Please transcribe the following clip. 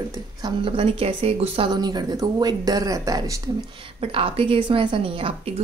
सामने वाला पता नहीं कैसे गुस्सा तो नहीं करते, तो वो एक डर रहता है रिश्ते में। बट आपके केस में ऐसा नहीं है, आप एक।